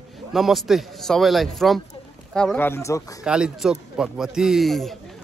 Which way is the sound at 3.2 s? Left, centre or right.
Centre.